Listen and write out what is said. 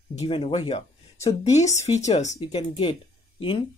given over here. So these features you can get in